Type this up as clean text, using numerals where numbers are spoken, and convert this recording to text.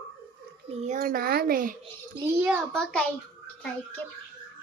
ലിയോണാണ്. Leo അപ്പൊ കഴിക്കും.